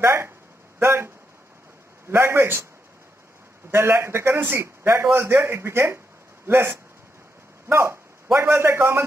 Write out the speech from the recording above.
That the language, the currency that was there, it became less. Now, what was the common